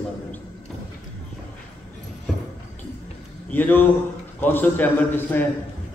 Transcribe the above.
ये जो council chamber जिसमें